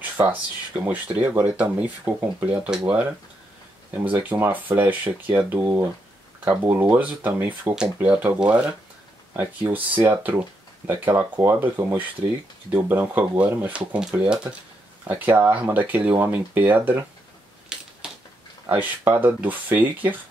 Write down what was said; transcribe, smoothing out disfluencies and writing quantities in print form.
Faces que eu mostrei, agora ele também ficou completo agora. Temos aqui uma flecha que é do Cabuloso, também ficou completo agora. Aqui o cetro daquela cobra que eu mostrei, que deu branco agora, mas ficou completa. Aqui a arma daquele homem pedra. A espada do Faker.